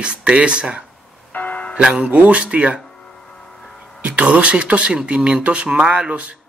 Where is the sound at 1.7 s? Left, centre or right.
Right.